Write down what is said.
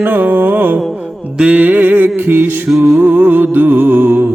দেখি শুধু।